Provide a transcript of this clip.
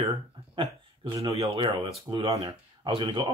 Because there's no yellow arrow that's glued on there. I was going to go,